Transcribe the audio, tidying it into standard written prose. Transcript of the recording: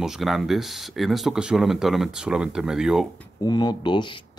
Grandes. En esta ocasión lamentablemente solamente me dio 1, 2,